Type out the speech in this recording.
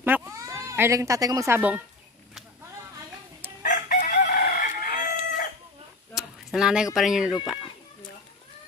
Manok. Ay, lagi tatay ko magsabong. Sa nanay ko pa rin yung lupa.